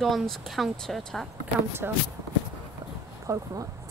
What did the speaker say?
Don's counter attack, counter Pokemon.